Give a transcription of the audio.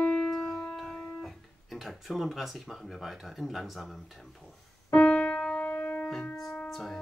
2, 3, weg. In Takt 35 machen wir weiter in langsamem Tempo. 1, 2,